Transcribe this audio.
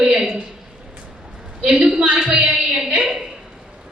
ఎందుకు మారిపోయాయి అంటే,